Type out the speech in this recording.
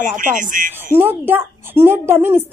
50. Nedda, nedda, minisita.